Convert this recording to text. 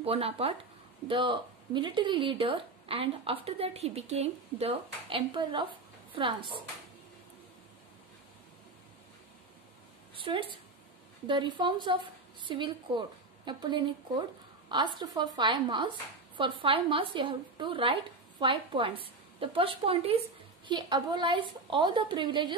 Bonaparte, the military leader, and after that he became the Emperor of France. Students, the reforms of civil code, Napoleonic Code, asked for 5 marks. For 5 marks you have to write 5 points. The first point is he abolished all the privileges.